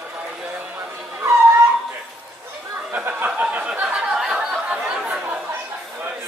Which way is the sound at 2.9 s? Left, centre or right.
Right.